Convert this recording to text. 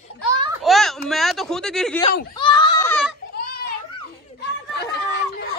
ओए मैं तो खुद गिर गया हूँ।